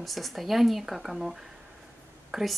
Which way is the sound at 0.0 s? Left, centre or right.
Centre.